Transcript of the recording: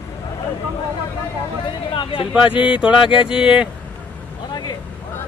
शिल्पा जी थोड़ा आगे जी। और आगे।